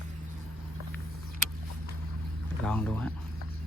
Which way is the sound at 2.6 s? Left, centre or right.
Centre.